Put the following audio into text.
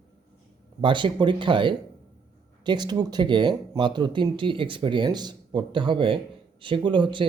বার্ষিক পরীক্ষায় text book থেকে মাত্র তিনটি এক্সপেরিয়েন্স পড়তে হবে। সেগুলো হচ্ছে।